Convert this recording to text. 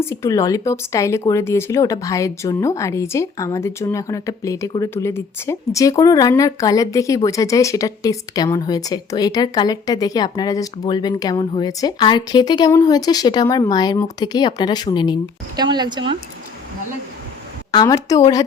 একটু ললিপপ স্টাইলে করে দিয়েছিল, ওটা ভাইয়ের জন্য। আর এই যে আমাদের জন্য এখন একটা প্লেটে করে তুলে দিচ্ছে। যে কোনো রান্নার কালার দেখেই বোঝা যায় সেটার টেস্ট কেমন হয়েছে। তো এটার কালারটা দেখে আপনারা জাস্ট বলবেন কেমন হয়েছে, আর খেতে কেমন হয়েছে সেটা আমার মায়ের মুখ থেকেই আপনারা শুনে নিন। কেমন লাগছে মা? আমার তো ওর হাতে।